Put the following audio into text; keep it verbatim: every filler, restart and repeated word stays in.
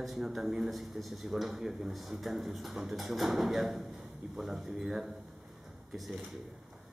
Sino también la asistencia psicológica que necesitan en su contención familiar y por la actividad que se despliega.